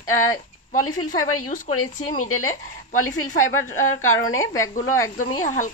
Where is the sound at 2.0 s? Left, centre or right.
Left.